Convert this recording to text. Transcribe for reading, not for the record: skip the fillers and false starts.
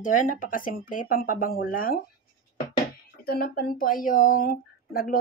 Napakasimple, pampabango lang. Ito naman po ay yung nagluto.